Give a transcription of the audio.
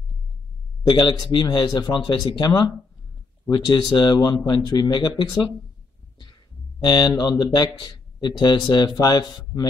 The Galaxy Beam has a front-facing camera, which is a 1.3 megapixel, and on the back it has a 5